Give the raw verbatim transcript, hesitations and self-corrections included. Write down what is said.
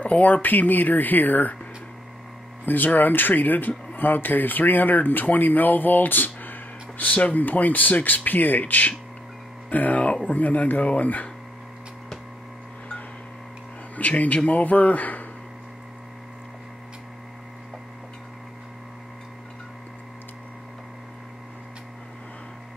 O R P meter here. These are untreated. Okay, three hundred twenty millivolts, seven point six pH. Now we're gonna go and change them over.